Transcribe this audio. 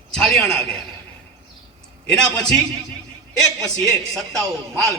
છાલિયાણા ગયા. એના પછી એક પછી એક સત્તાઓ માલ.